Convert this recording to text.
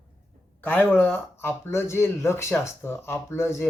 काय वेळा आपलं जे लक्ष असतं, आपलं जे.